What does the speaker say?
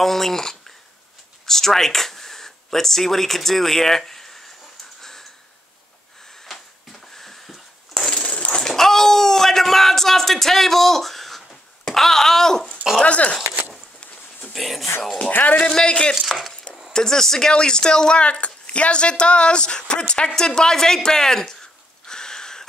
Bowling strike. Let's see what he could do here. Oh, and the mod's off the table. Uh-oh. Does it? The band fell off. How did it make it? Does the Sigelei still work? Yes, it does. Protected by vape band.